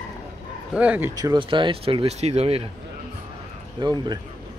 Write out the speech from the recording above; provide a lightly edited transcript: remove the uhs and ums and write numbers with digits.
Qué chulo está esto, el vestido, mira. De hombre.